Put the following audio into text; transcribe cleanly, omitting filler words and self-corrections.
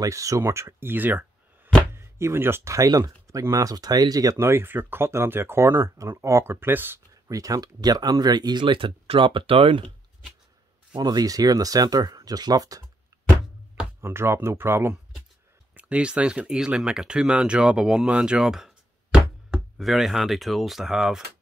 Life so much easier. Even just tiling, the big massive tiles you get now, if you're cutting it onto a corner in an awkward place where you can't get in very easily to drop it down, one of these here in the centre, just lift and drop, no problem. These things can easily make a two-man job a one-man job. Very handy tools to have.